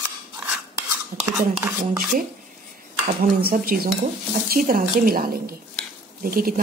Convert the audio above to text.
अच्छी तरह से पोंछ के अब हम इन सब चीज़ों को अच्छी तरह से मिला लेंगे। देखिए कितना।